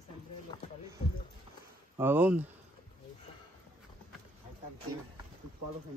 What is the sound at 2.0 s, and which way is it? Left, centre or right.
Speech, centre.